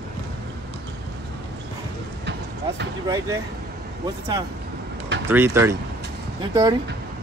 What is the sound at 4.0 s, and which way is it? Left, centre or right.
Speech, centre.